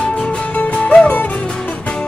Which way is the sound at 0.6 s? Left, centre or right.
Left.